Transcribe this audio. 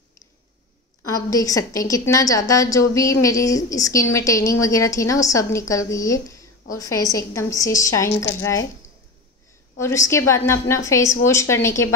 आप देख सकते हैं कितना ज़्यादा जो भी मेरी स्किन में टेनिंग वगैरह थी ना वो सब निकल गई है और फेस एकदम से शाइन कर रहा है। और उसके बाद ना अपना फेस वॉश करने के बाद।